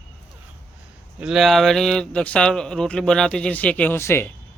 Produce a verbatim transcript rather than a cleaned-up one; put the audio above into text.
એટલે હવે એની દક્ષા રોટલી બનાવતી જઈને શેકે હશે.